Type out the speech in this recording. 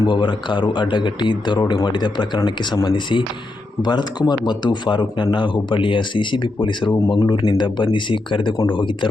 ಎಂಬುವವರ car ಅಡ್ಡಗಟ್ಟಿ ದರೋಡೆ ಮಾಡಿದ ಪ್ರಕರಣಕ್ಕೆ ಸಂಬಂಧಿಸಿ ಭರತ್ ಕುಮಾರ್ ಮತ್ತು ಫಾರೂಕ್ನನ್ನು ಹುಬ್ಬಳ್ಳಿಯ ಸಿಸಿಬಿ ಪೊಲೀಸರು ಮಂಗಳೂರಿನಿಂದ ಬಂಧಿಸಿ ಕರೆದುಕೊಂಡು ಹೋಗಿದ್ದರು.